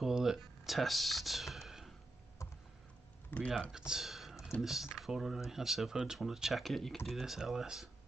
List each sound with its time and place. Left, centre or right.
0.0 s speech: centre
3.3 s speech: left
3.7 s speech: centre